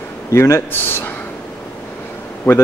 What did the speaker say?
units with